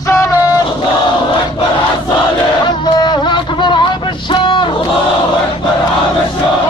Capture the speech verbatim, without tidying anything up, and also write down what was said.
الله أكبر على الظالم، الله أكبر على بشار، الله أكبر على بشار.